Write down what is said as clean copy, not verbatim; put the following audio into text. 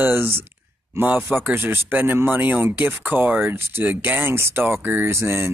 Motherfuckers are spending money on gift cards to gang stalkers and